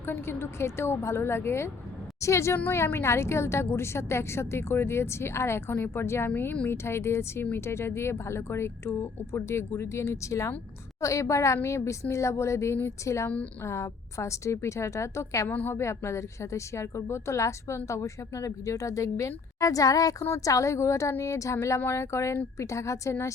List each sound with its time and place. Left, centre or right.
0.0 s a woman's voice: left
15.4 s a woman's voice: left
15.8 s a woman's voice: left